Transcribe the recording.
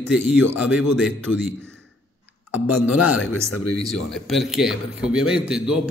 Io avevo detto di abbandonare questa previsione. Perché? Perché ovviamente dopo